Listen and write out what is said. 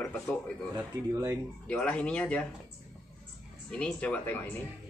Berpetuk itu. Berarti diolah ini. Diolah ininya aja. Ini coba tengok ini.